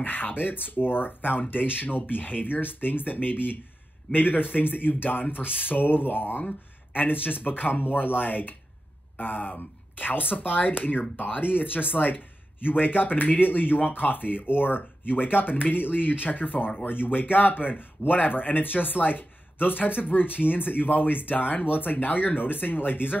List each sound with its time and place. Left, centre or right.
0.0 s speech: left